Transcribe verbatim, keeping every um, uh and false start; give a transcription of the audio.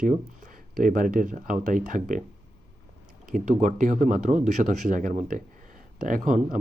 তো এই বাড়িটির আওতায় থাকবে, কিন্তু ঘরটি হবে মাত্র দুই শতাংশ জায়গার মধ্যে। তো এখন।